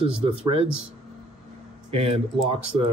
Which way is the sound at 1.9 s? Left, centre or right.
Centre.